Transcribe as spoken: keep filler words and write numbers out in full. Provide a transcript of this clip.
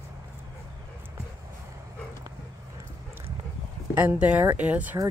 And there is her.